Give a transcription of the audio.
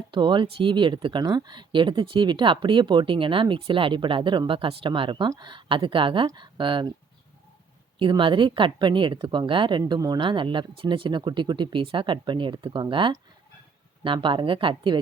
தோல் சீவி எடுத்துக்கணும். எடுத்து சீவிட்டு அப்படியே போட்டிங்கன்னா மிக்சியில் அடிபடாது, ரொம்ப கஷ்டமாக இருக்கும். அதுக்காக இது மாதிரி கட் பண்ணி எடுத்துக்கோங்க. 2 3 நல்லா சின்ன சின்ன குட்டி குட்டி பீஸாக கட் பண்ணி எடுத்துக்கோங்க. நான் பாருங்கள் கத்தி.